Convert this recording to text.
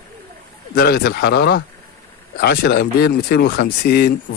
درجة الحرارة 10 أمبير 250.